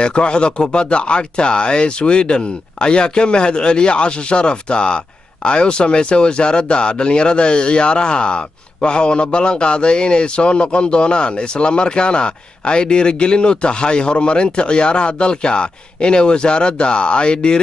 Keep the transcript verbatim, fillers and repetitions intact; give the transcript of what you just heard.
Ee kooxda kubadda cagta ee Sweden ayaa ka mahadceliyey casho sharafta ay u samaysay wasaaradda dhallinyarada ee ciyaaraha, waxa uuna ballan qaaday inay soo noqon doonaan, islamarkaana ay dhiirigelin u tahay horumarinta ciyaaraha dalka inay wasaaradda ay.